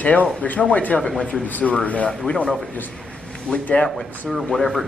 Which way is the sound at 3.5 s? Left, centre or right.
Left.